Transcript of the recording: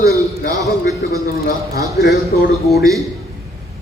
ലാഭം കിട്ടുമെന്നുള്ള ആഗ്രഹത്തോടു കൂടി.